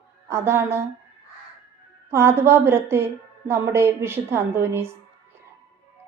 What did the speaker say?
അതാണ് പാദുവാപുരത്തെ നമ്മുടെ വിശുദ്ധ അന്തോനീസ്.